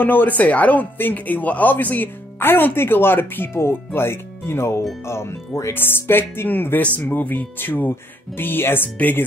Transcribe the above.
Know what to say. I don't think a lot, obviously, I don't think a lot of people, like, were expecting this movie to be as big as